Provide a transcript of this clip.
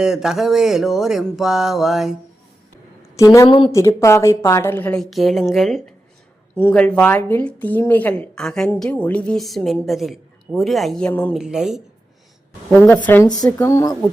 தகவேலோர் எம்பாவாய். தினமும் திருப்பாவை பாடல்களை கேளுங்கள். உங்கள் வாழ்வில் தீமைகள் அகன்று ஒளி வீசும் என்பதில் ஒரு ஐயமும் இல்லை. உங்கள் ஃப்ரெண்ட்ஸுக்கும்.